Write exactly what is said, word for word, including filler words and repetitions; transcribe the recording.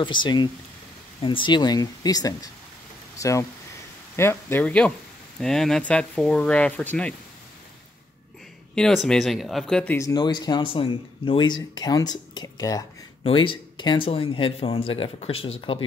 Surfacing and sealing these things. So, yeah, there we go. And that's that for, uh, for tonight. You know, it's amazing. I've got these noise canceling, noise counts, yeah, noise canceling headphones I got for Christmas a couple